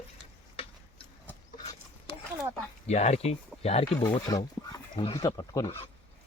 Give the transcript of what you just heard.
తీసుకుని పోతా. యాడికి యాడికి పోతున్నావు? గుద్దుతా పట్టుకొని.